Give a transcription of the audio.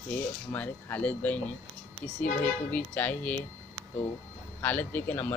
ये हमारे खालिद भाई ने किसी भाई को भी चाहिए तो खालिद भाई के नंबर।